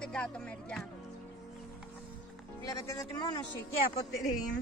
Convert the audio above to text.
Την κάτω μεριά. Βλέπετε εδώ τη μόνωση και από